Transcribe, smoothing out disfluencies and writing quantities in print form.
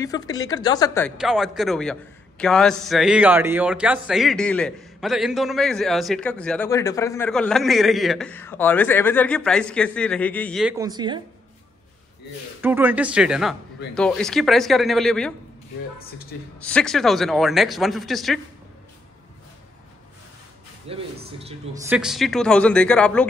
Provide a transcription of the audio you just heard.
350 लेकर जा सकता है। क्या बात कर रहे हो भैया, क्या सही गाड़ी है और क्या सही डील है। मतलब इन दोनों में सीट का ज़्यादा कोई डिफरेंस मेरे को लग नहीं रही है। और वैसे एवेंजर की प्राइस कैसी रहेगी? ये कौन सी है? 220 स्ट्रीट है ना, तो इसकी प्राइस क्या रहने वाली है भैया? ये 60,000। और नेक्स्ट 150 स्ट्रीट ये भी 62,000 देकर आप लोग।